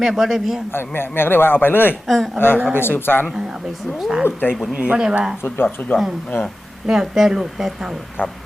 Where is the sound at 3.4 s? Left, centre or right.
Centre.